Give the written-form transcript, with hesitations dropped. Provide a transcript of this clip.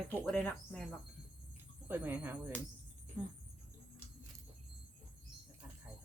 ผูกก็ได้เนาะแม่นบอก ไปแม่หาเห็น ผัดไข่